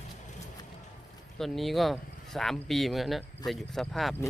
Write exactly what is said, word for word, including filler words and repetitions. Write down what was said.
ต้นนี้ก็สามปีเหมือนกันนะแต่อยู่สภาพนี้